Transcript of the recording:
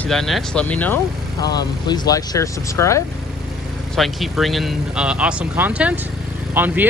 See that next, let me know. Please like, share, subscribe so I can keep bringing awesome content on V8.